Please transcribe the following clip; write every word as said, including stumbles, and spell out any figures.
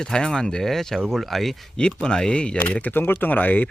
다양한데, 자, 얼굴 아이, 이쁜 아이, 자, 이렇게 동글동글 아이.